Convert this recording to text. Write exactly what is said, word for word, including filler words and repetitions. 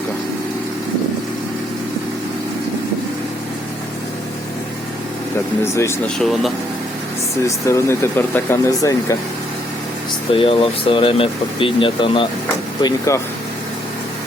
Так незвично, що вона з цієї сторони тепер така низенька. Стояла все время піднята на пеньках.